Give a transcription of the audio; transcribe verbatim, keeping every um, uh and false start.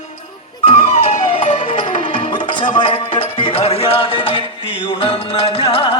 ഉച്ചമയക്കത്തിൽ അറിയാതെ ഞെട്ടിയുണർന്ന ഞാൻ.